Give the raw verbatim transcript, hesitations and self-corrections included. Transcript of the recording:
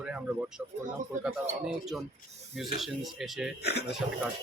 আমরা ওয়ার্কশপ করলাম। কলকাতার অনেকজন মিউজিশিয়ানস এসে আমাদের সাথে কাজ।